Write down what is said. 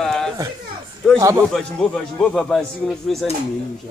Chimbobva, chimbobva, chimbobva pasi kunotoisa nemheni.